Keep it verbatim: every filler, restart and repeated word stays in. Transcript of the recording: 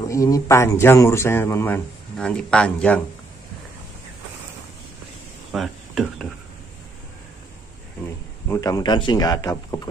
Ini panjang urusannya teman-teman, nanti panjang. Waduh, duh. Ini mudah-mudahan sih nggak ada.